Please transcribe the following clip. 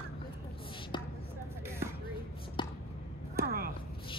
Girl.